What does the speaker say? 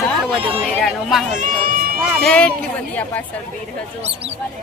એટલો બધો મેળાનો માહોલ છે, એટલી બધી આ પાછળ ભીડ હજુ.